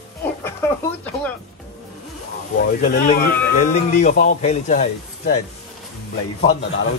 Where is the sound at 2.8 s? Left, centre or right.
Left.